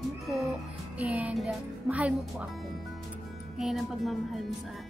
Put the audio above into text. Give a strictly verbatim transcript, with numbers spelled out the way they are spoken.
Mo po and uh, mahal mo po ako. Kaya ng pagmamahal mo sa